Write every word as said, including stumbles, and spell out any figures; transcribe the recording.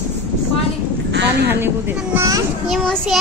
पानी पानी हानि को दे। ये मौसी।